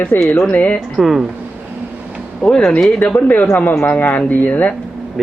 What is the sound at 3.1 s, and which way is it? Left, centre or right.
Speech, left.